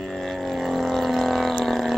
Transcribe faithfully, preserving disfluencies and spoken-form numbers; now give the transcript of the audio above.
(no speech)